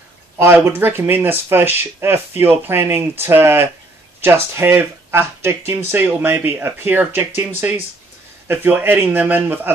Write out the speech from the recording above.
I would recommend this fish if you're planning to just have a Jack Dempsey or maybe a pair of Jack Dempseys. If you're adding them in with